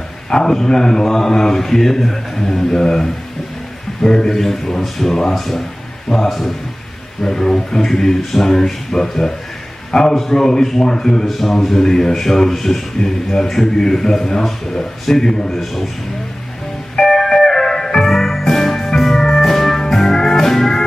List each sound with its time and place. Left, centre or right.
0.3 s a man's voice: centre
11.2 s a man's voice: centre
16.9 s music: centre